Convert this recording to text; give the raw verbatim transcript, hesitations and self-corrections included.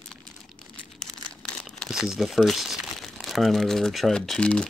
This is the first time I've ever tried to